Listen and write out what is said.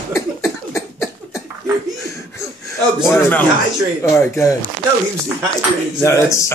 Oh, because he was dehydrated. All right, go ahead. No, he was dehydrated. No, that's.